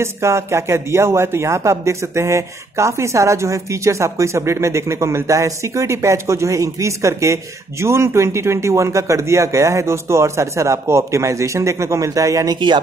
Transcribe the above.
इसका क्या क्या दिया हुआ है तो यहाँ पे आप देख सकते हैं काफी सारा जो है फीचर्स आपको इस अपडेट में देखने को मिलता है। सिक्योरिटी पैच को जो है इंक्रीज करके जून 2021 का कर दिया गया है दोस्तों, और साथ ही साथ आपको ऑप्टिमाइजेशन देखने को मिलता है, यानी कि।